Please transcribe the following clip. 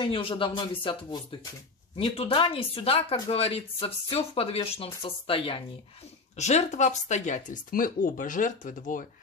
Они уже давно висят в воздухе. Ни туда, ни сюда, как говорится, все в подвешенном состоянии. Жертва обстоятельств. Мы оба жертвы, двое.